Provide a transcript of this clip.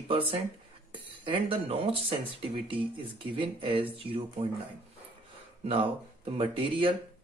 And the notch sensitivity is given as 0.9. Now the material